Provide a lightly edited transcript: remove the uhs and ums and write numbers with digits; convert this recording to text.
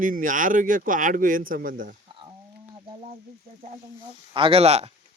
ನಿನ್ನ ಆರೋಗ್ಯಕ್ಕೂ ಹಾಡ್ಗೂ ಏನ್ ಸಂಬಂಧ? ಆಗಲ್ಲ. ಆಗಲ್ಲ.